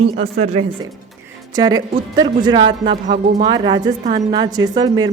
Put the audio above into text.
અસર રહેશે. જ્યારે ઉત્તર ગુજરાતના ભાગોમાં રાજસ્થાનના જેસલમેર.